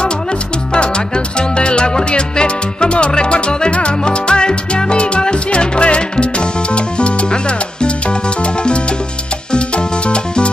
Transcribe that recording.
Les gusta la canción del aguardiente, como recuerdo dejamos a este amigo de siempre. Anda.